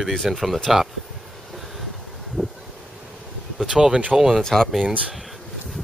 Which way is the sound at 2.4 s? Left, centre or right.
Left.